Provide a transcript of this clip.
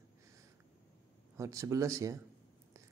Hot 11 ya.